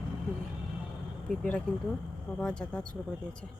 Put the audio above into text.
পিঁপড়েরা কিন্তু আবার যাতায়াত শুরু করে দিয়েছে।